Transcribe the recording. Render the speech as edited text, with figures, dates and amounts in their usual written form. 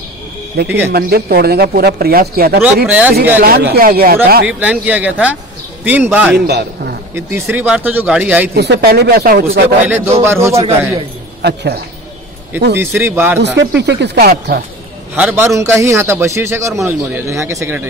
लेकिन मंदिर तोड़ने का पूरा प्रयास किया था, पूरा प्रयास प्लान किया गया था, प्री प्लान किया गया था 3 बार। हाँ। ये तीसरी बार था जो गाड़ी आई थी। उससे पहले भी ऐसा हो चुका था? पहले 2 बार हो चुका है। अच्छा, ये तीसरी बार। उसके पीछे किसका हाथ था? हर बार उनका ही हाथ था, बशीर शेख और मनोज मौर्य जो यहाँ के सेक्रेटरी।